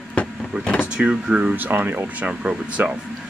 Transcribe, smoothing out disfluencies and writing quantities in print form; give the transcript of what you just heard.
with these two grooves on the ultrasound probe itself.